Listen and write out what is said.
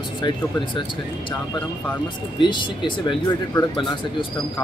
Society के ऊपर research करें, जहाँ पर हम फार्मर्स के वेस्ट से कैसे value added product बना सके उस पर हम काम।